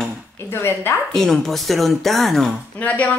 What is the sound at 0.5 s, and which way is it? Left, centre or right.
Speech, left.